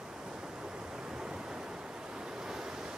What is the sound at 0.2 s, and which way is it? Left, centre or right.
Waves, centre.